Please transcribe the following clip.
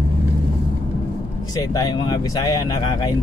Kasi tayo mga Bisaya nakakaintindi.